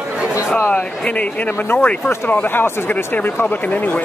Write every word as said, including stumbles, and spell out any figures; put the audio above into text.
Uh, in a in a minority. First of all, the House is going to stay Republican anyway.